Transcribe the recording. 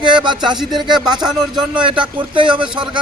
বা চাষিদেরকে বাঁচানোর জন্য এটা করতেই হবে সরকার।